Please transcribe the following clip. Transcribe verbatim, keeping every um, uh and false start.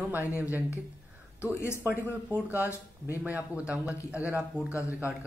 My name is Ankit. तो इस particular podcast में मैं आपको बताऊंगा कि अगर आप पॉडकास्ट रिकॉर्ड।